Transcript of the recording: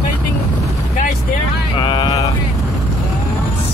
Fighting guys there.